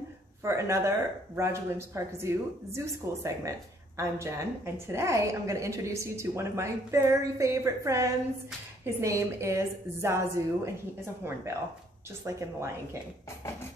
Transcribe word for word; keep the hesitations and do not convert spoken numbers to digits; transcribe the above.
For another Roger Williams Park Zoo Zoo School segment. I'm Jen, and today I'm gonna introduce you to one of my very favorite friends. His name is Zazu, and he is a hornbill, just like in The Lion King.